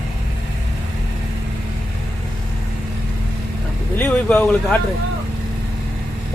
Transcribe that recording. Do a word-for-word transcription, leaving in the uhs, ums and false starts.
வெளியே போய் இப்போ உங்களுக்கு காட்டுறேன்.